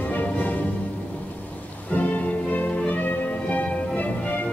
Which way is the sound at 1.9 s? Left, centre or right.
Left.